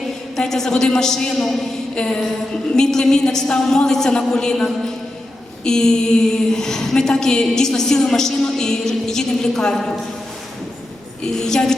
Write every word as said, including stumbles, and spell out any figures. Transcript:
Петя, заводи машину. Е, мій племінник став молиться на колінах. І ми так і дійсно сіли в машину і їдемо в лікарню. І я